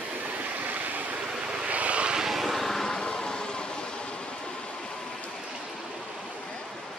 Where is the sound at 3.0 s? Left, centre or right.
Left.